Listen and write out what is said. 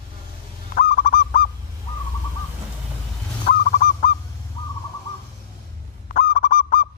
(no speech)